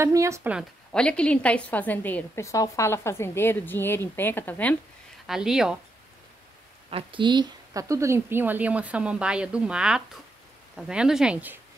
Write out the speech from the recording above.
As minhas plantas. Olha que lindo tá esse fazendeiro. O pessoal fala fazendeiro, dinheiro em penca, tá vendo? Ali, ó. Aqui, tá tudo limpinho. Ali é uma samambaia do mato. Tá vendo, gente?